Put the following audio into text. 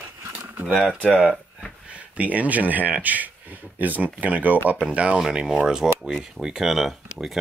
That the engine hatch isn't going to go up and down anymore is what we kind of